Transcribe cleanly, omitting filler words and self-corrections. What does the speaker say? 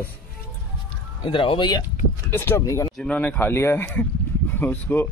इधर आओ भैया, डिस्टर्ब नहीं करना। जिन्होंने खा लिया है उसको।